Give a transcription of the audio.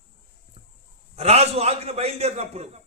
రాజు ఆజ్ఞ బయలుదేరినప్పుడు.